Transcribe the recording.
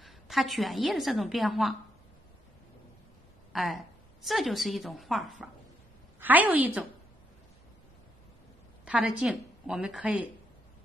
它卷叶的这种变化，哎，这就是一种画法。还有一种，它的茎我们可以。